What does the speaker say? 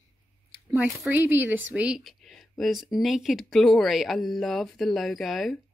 My freebie this week was Naked Glory. I love the logo.